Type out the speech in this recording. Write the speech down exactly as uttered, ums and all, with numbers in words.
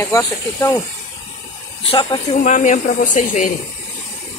Negócio aqui tão... Só para filmar mesmo para vocês verem.